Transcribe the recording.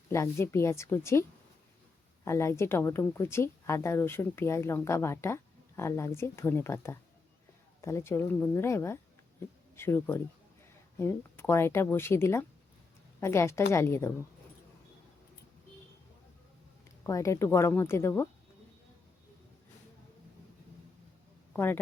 লাগছে পেঁয়াজ কুচি, আর লাগছে টমেটো কুচি, আদা রসুন পেঁয়াজ লঙ্কা বাটা, আর লাগছে ধনে পাতা। তাহলে চলুন বন্ধুরা, এবার শুরু করি। আমি কড়াইটা বসিয়ে দিলাম আর গ্যাসটা জ্বালিয়ে দেবো। কড়াইটা একটু গরম হতে দেবো। কড়াইটা।